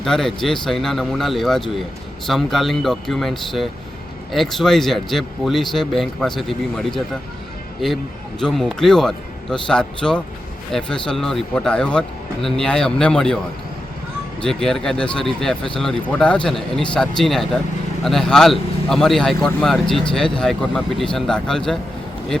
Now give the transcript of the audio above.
આધારે જે સહીના નમૂના લેવા જોઈએ, સમકાલીન ડોક્યુમેન્ટ્સ છે, XYZ, જે પોલીસે બેંક પાસેથી બી મળી જતા, એ જો મોકલ્યું હોત તો સાચો એફએસએલનો રિપોર્ટ આવ્યો હોત અને ન્યાય અમને મળ્યો હોત. જે ગેરકાયદેસર રીતે એફએસએલનો રિપોર્ટ આવ્યો છે ને, એની સાચી ન્યાય થાત. અને હાલ અમારી હાઈકોર્ટમાં અરજી છે જ, હાઈકોર્ટમાં પિટિશન દાખલ છે એ.